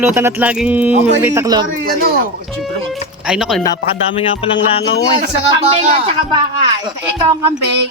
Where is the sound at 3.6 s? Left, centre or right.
Centre.